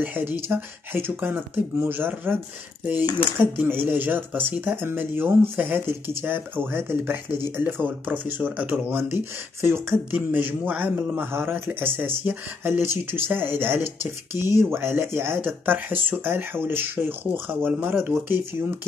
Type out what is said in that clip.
الحديثة، حيث كان الطب مجرد يقدم علاجات بسيطة. أما اليوم فهذا الكتاب أو هذا البحث الذي ألفه البروفيسور أتول غواندي فيقدم مجموعة من المهارات الأساسية التي تساعد على التفكير وعلى إعادة طرح السؤال حول الشيخوخة والمرض وكيف يمكن.